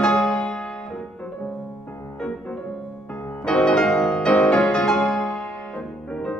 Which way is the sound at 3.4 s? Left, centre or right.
Centre.